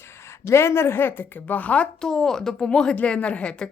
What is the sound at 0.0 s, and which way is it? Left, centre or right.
A woman's voice, left.